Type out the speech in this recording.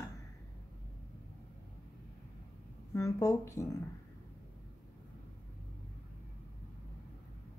Um pouquinho.